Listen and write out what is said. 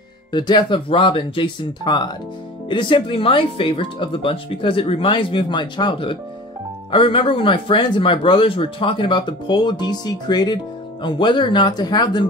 The Death of Robin, Jason Todd. It is simply my favorite of the bunch because it reminds me of my childhood. I remember when my friends and my brothers were talking about the poll DC created on whether or not to have them